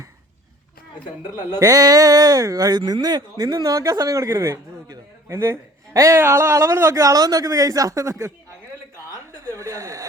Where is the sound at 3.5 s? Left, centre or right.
Right.